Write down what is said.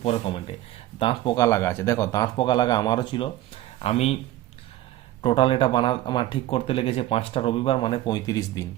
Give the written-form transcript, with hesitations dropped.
পরে কমেন্টে দাঁত পোকা লাগা আছে। দেখো দাঁত পোকা লাগা আমারও ছিল, আমি টোটাল এটা আমার ঠিক করতে লেগেছে 5টা রবিবার, মানে 35 দিন।